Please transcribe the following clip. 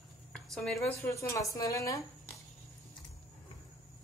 सो मेरे पास फ्रूट्स में मस्कमेलन है।